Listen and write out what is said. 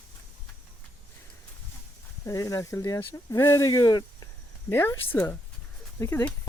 এই নারকেল নিয়ে আসো, ভেরি গুড, নিয়ে আসছো, দেখি দেখি।